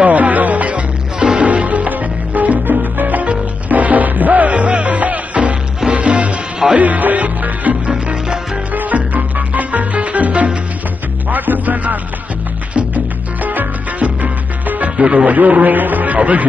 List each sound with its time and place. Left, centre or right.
0.0 s music: right
7.9 s music: right
8.7 s music: right
11.2 s music: right
15.0 s music: right
15.2 s a man's voice: right